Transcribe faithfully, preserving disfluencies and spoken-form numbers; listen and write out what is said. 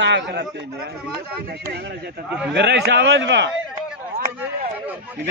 जरा शाबाश बा।